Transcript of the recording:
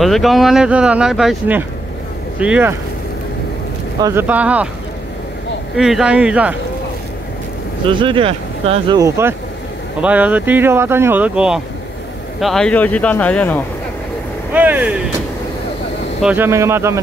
我是公关列车长，110年11月28号，玉站14点35分，我把的是第168专线火车国网，要 I167单台线哦。我下面个嘛专门。